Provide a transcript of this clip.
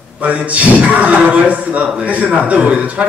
많이 친해지려고 했으나, 네. 했으나. 근데 뭐 이제 촬영.